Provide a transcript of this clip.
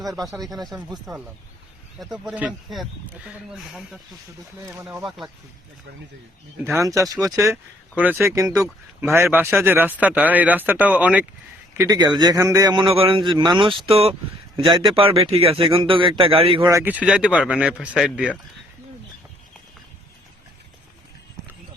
ভাইয়ের বাসার এখানে এসে আমি বুঝতে পারলাম এত পরিমাণ ক্ষেত, এত পরিমাণ ধান চাষ করছে, দেখলে মানে অবাক লাগছে একবার নিজেকে। ধান চাষ করেছে, কিন্তু ভাইয়ের বাসা যে রাস্তাটা, এই রাস্তাটাও অনেক ক্রিটিক্যাল, যেখান দিয়ে মনে করেন যে মানুষ তো যাইতে পারবে ঠিক আছে, কিন্তু একটা গাড়ি ঘোড়া কিছু যাইতে পারবে না এই সাইড দিয়ে।